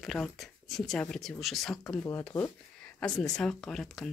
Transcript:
Алды. Сентябрьде уже салқын болады ғой. Азында сабаққа баратқан.